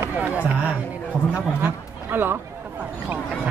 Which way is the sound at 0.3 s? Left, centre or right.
Centre.